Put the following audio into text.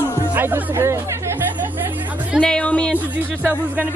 I disagree. Naomi, introduce yourself. Who's going to be